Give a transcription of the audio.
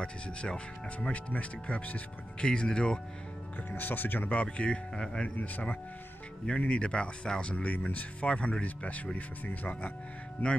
Light is itself. Now, for most domestic purposes, putting keys in the door, cooking a sausage on a barbecue in the summer, you only need about 1,000 lumens. 500 is best really for things like that. No.